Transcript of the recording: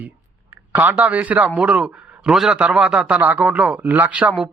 కాంటా వేసిన 3 రోజుల తర్వాత తన అకౌంట్లో 1,30,000.